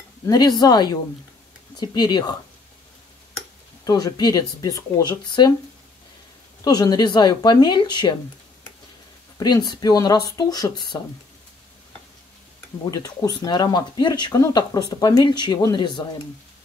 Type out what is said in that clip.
Нарезаю теперь их тоже перец без кожицы. Тоже нарезаю помельче. В принципе, он растушится. Будет вкусный аромат перчика. Ну, так просто помельче его нарезаем.